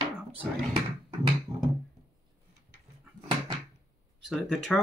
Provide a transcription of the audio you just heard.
Oh, sorry. So the